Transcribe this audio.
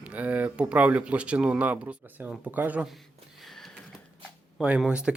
Поправлю площину на брус. Зараз я вам покажу. Маємо ось такий.